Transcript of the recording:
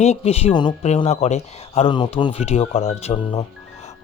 বেশি অনুপ্রেরণা করে আরও নতুন ভিডিও করার জন্য।